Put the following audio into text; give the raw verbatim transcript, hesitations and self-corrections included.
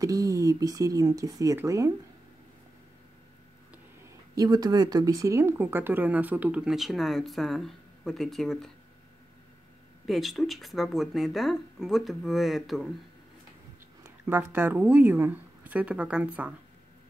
Три бисеринки светлые. И вот в эту бисеринку, которая у нас вот тут, вот начинаются вот эти вот пять штучек свободные, да, вот в эту, во вторую с этого конца.